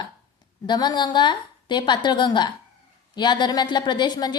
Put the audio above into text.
दमनगंगा ते पाताळगंगा या दरम्यानतला प्रदेश म्हणजे.